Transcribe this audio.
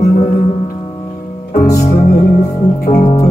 This love will keep.